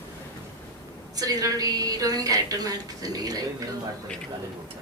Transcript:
Sir, ಇದರಲ್ಲಿ heroine character ಮಾಡ್ತಿದ್ದೀನಿ like.